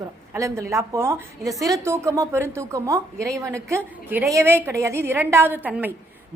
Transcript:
அல்ஹம்துலில்லாஹ். அப்போ இந்த சிறு தூக்கமோ பெருந்தூக்கமோ இறைவனுக்கு கிடையவே கிடையாது. இது இரண்டாவது தன்மை.